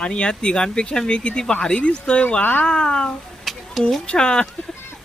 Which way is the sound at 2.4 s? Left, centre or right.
Left.